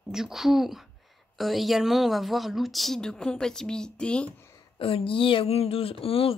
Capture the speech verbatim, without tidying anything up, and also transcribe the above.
Du coup, euh, également, on va voir l'outil de compatibilité euh, lié à Windows onze.